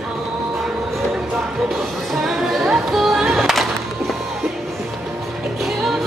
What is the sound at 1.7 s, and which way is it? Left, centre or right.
Music, centre.